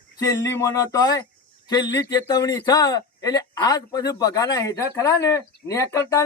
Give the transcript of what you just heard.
છેલ્લી મોનો તોય છેલ્લી ચેતવણી છે, એટલે આજ પછી ભગાના હેઠા ખરા ને નેકળતા.